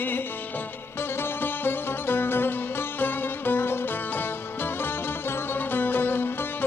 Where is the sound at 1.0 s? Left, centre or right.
Left.